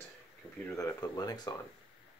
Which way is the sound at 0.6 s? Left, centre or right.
Centre.